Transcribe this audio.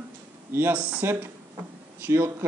E a CEP.